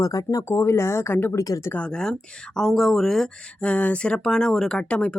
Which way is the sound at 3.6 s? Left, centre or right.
Left.